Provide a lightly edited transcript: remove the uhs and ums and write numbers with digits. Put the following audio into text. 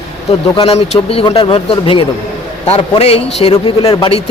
তো দোকান আমি 24 ঘন্টার ভেতর ভেঙে দেবো। তারপরেই সেই রফিকুলের বাড়িতে।